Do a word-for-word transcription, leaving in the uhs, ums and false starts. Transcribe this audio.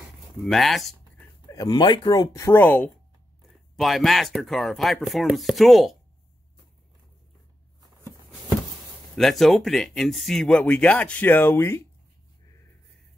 Mas- Micro Pro by MasterCarve, high performance tool. Let's open it and see what we got, shall we?